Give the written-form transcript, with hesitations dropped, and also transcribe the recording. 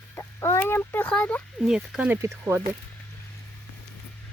Оня приходить? Ні, така не підходить.